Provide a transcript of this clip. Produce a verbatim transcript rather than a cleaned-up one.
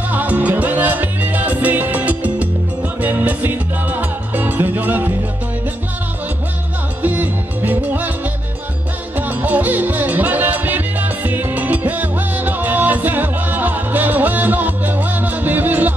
Qué bueno es vivir así, comiendo sin trabajar. Señores, si yo estoy declarado en huelga, sí, mi mujer que me mantenga, oíste. Qué bueno es vivir así. Qué bueno, qué bueno, qué bueno, qué bueno es vivir la